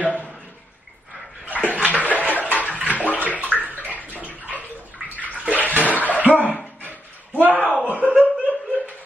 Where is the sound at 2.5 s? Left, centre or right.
Left.